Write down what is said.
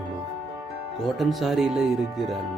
Cotton சாரியில் இருக்கிற.